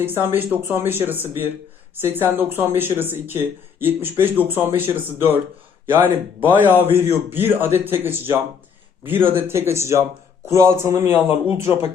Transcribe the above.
85-95 arası 1, 80-95 arası 2, 75-95 arası 4. Yani bayağı veriyor. Bir adet tek açacağım. Bir adet tek açacağım. Kural tanımayanlar ultra paket.